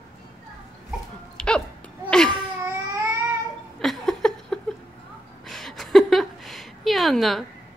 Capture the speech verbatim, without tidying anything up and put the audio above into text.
Oh. Yana.